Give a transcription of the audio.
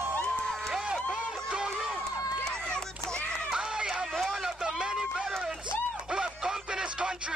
Yeah, boo to you. I am one of the many veterans who have come to this country.